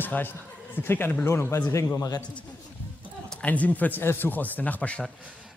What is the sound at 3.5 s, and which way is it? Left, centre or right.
Speech, left.